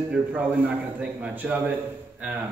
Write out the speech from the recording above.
They're probably not going to think much of it.